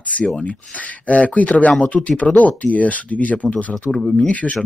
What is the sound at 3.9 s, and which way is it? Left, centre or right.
Speech, centre.